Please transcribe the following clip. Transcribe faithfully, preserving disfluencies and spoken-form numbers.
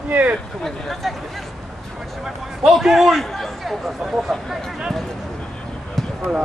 Nie tu! Spokój!